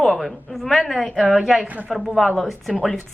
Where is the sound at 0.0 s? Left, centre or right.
Centre.